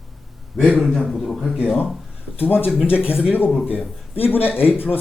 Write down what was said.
왜 그런지 한번 보도록 할게요. 두 번째 문제 계속 읽어볼게요. B분의 A 플러스.